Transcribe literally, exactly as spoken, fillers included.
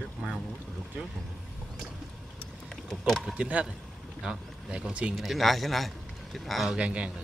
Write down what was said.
Mau luộc trước. Cục cục là chín hết rồi. Đó, để con xiên cái này. Chín rồi, chín rồi. Chín rồi. Ờ, gan gan rồi.